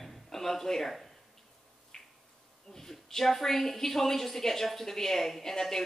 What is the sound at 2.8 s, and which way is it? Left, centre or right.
A woman's voice, centre.